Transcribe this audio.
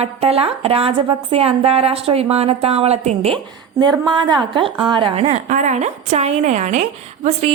മട്ടല രാജപക്സെ അന്താരാഷ്ട്ര വിമാനത്താവളത്തിന്റെ നിർമ്മാതാക്കൾ ആരാണ്? ചൈനയാണ്. അപ്പോൾ